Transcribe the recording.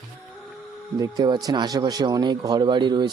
দেখতে পাচ্ছেন আশেপাশে অনেক ঘরবাড়ি রয়েছে।